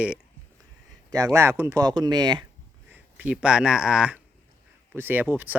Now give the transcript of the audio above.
จากลาคุณพ่อคุณแม่ พี่ป้าน้าอา ผู้เสียผู้ส